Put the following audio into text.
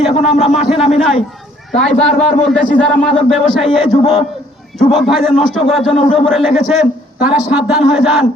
এখন আমরা মাঠে নামি নাই। তাই বারবার বলতেছি, যারা মাদক ব্যবসায়ী এই যুবক ভাইদের নষ্ট করার জন্য উঠে পড়ে লেগেছেন, তারা সাবধান হয়ে যান।